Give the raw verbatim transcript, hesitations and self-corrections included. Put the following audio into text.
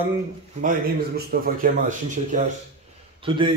My name is Mustafa Kemal Şimşeker. Today.